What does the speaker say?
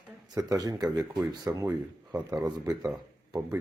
Це та жінка, в якої в самої хата розбита, побита.